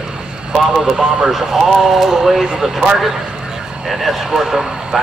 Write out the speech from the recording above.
Follow the bombers all the way to the target and escort them back.